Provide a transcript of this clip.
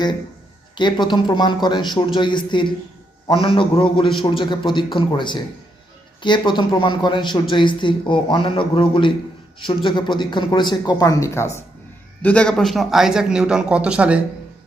কে প্রথম প্রমাণ করেন সূর্য স্থির, অন্যান্য গ্রহগুলি সূর্যকে প্রদক্ষিণ করেছে? কে প্রথম প্রমাণ করেন সূর্য স্থির ও অন্যান্য গ্রহগুলি সূর্যকে প্রদক্ষিণ করেছে? কোপার্নিকাস। দুই দাগের প্রশ্ন, আইজাক নিউটন কত সালে